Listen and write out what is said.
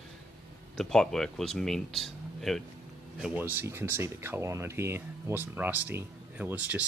The pipework was mint. It was, you can see the colour on it here. It wasn't rusty. It was just